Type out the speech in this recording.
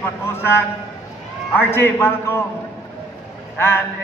Makusag, Archie Balcom, and